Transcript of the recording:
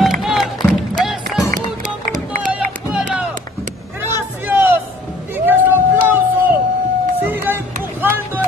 Salvar ese puto mundo de allá afuera. Gracias y que su aplauso siga empujando.